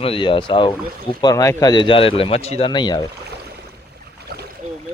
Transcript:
નથી, આ સાવ ઉપર નાખ્યા છે જાર, એટલે મચ્છી તો નહીં આવે.